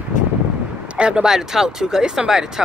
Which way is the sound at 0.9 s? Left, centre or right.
Right.